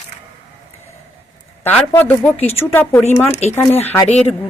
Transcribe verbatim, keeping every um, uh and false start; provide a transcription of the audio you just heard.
তারপর দেবো কিছুটা পরিমাণ এখানে হাড়ের গুঁড়ো।